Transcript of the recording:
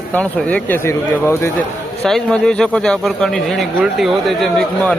381 રૂપિયા ભાવ થયો છે. સાઇઝમાં જોઈ શકો છો, આ પ્રકારની ઝીણી ગુલટી હોતે છે મિક્સમાં.